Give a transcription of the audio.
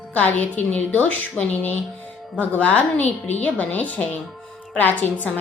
કાર્યથી નિર્દોષ બનીને ભગવાનને પ્રિય બને છે. પ્રાચીન સમય.